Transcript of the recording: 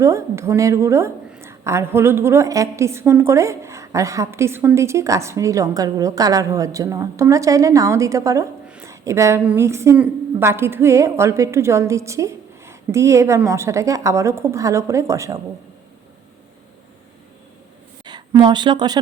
ধনের গুঁড়ো আর হলুদ গুঁড়ো 1 টিস্পুন করে, আর হাফ টিস্পুন দিয়েছি কাশ্মীরি লঙ্কার গুঁড়ো কালার হওয়ার জন্য। তোমরা চাইলে নাও দিতে পারো। এবার মিক্সিং বাটি ধুয়ে অল্প একটু জল দিচ্ছি, দিয়ে এবার মশলাটাকে আবারও খুব ভালো করে কষাবো। মশলা কষানো।